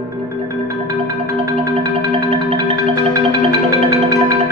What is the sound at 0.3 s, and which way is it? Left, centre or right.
Music, centre.